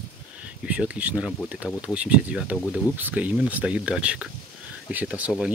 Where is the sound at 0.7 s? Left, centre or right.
Centre.